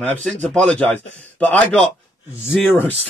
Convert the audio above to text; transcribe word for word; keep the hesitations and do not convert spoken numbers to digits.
I've since apologised, but I got zero.